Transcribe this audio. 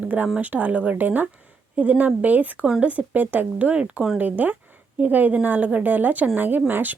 ಗ್ರಾಮಷ್ಟು ಆಲೂಗಡ್ಡೆನ ಇದನ್ನು ಬೇಯಿಸ್ಕೊಂಡು ಸಿಪ್ಪೆ ತೆಗೆದು ಇಟ್ಕೊಂಡಿದ್ದೆ. ಈಗ ಇದನ್ನು ಆಲೂಗಡ್ಡೆ ಎಲ್ಲ ಚೆನ್ನಾಗಿ ಮ್ಯಾಶ್.